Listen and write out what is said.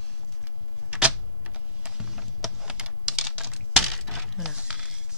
Voilà.